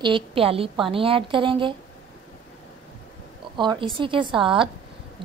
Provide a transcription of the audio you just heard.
एक प्याली पानी ऐड करेंगे और इसी के साथ।